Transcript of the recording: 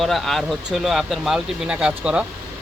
আর হচ্ছে হলো আপনার মাল্টি মিনা কাজ করা।